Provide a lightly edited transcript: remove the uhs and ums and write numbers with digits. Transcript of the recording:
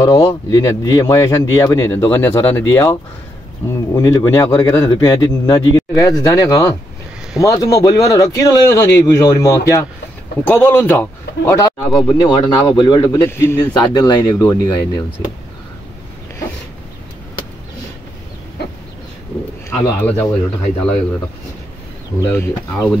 छोरो हो लिने दिए, महेशन दिया पनि होइन, दोकाने छोराले दिया हो। उनीले भनिया गरेर के रुपियाँ यति नदिकन गए जाने कहाँ मासु म भोलि बिहान र किन ल्याउँछ नि पैसा म क्या कबल हुन्छ। 18 नाफा बुझ्ने उहाँबाट नाफा भोलिपल्ट बुझ्ने 3 दिन 7 दिन लाइन एक डोर निकाल्ने हुन्छ। आलो हाल जाऊ रोटो खाइ जाला एक रोटो। आओ।